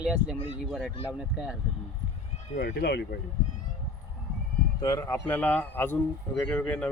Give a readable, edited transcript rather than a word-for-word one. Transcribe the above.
असल्यामुळे ही व्हरायटी लावण्यात काय हरकत नाही. ही व्हरायटी लावली पाहिजे. तर आपल्याला अजून वेगळे वेगळे.